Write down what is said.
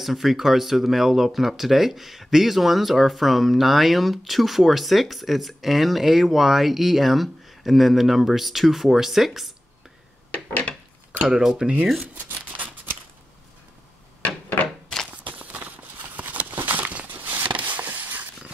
Some free cards through the mail to open up today. These ones are from Nayem 246. It's Nayem, and then the numbers 246. Cut it open here.